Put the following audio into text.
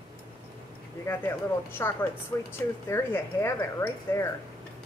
You got that little chocolate sweet tooth. There you have it right there.